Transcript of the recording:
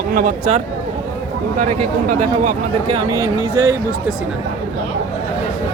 বকনা বাচ্চার কোনটা রেখে কোনটা দেখাবো আপনাদেরকে আমি নিজেই বুঝতেছি না।